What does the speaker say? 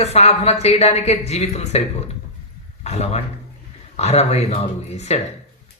సాధన చేయడానికే జీవితం సరిపోదు. అలా 64 చేశాడు.